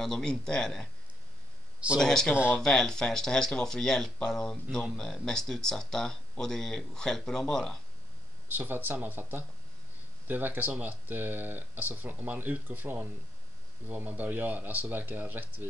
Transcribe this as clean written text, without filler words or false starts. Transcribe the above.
Om de inte är det. Och det här ska vara välfärds, det här ska vara för att hjälpa de mest utsatta och det stjälper dem bara. Så för att sammanfatta. Det verkar som att alltså om man utgår från vad man bör göra så verkar rättvisa.